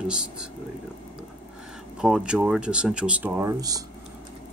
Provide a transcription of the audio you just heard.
Just Paul George, Essential Stars.